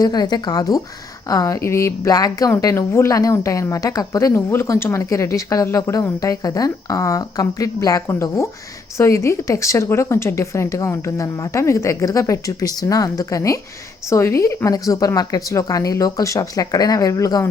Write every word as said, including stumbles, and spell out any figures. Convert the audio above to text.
అయితే కాదు, ఇవి బ్లాక్గా ఉంటాయి, నువ్వుల్లానే ఉంటాయి అనమాట. కాకపోతే నువ్వులు కొంచెం మనకి రెడ్డిష్ కలర్లో కూడా ఉంటాయి కదా, కంప్లీట్ బ్లాక్ ఉండవు. సో ఇది టెక్స్చర్ కూడా కొంచెం డిఫరెంట్గా ఉంటుందన్నమాట. మీకు దగ్గరగా పెట్టి చూపిస్తున్నా అందుకని. సో ఇవి మనకి సూపర్ మార్కెట్స్లో కానీ లోకల్ షాప్స్లో ఎక్కడైనా అవైలబుల్గా.